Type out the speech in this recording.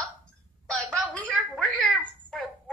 Like, bro, we're here for.